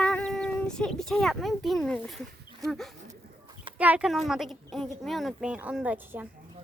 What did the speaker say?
Ben bir şey yapmayı bilmiyorum. Diğer kanalıma da gitmeyi unutmayın. Onu da açacağım.